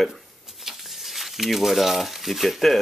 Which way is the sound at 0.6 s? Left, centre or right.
Centre.